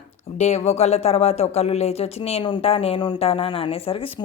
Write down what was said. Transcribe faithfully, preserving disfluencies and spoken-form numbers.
Day ఒకళ్ళ తర్వాత ఒకళ్ళు లేచి వచ్చి నేనుంటా నేనుంటాను అని అనేసరికి.